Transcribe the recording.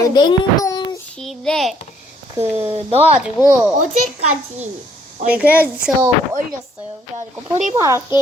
냉동실에 넣어가지고 어제까지. 네, 그래서 얼렸어요. 그래가지고 프리파라.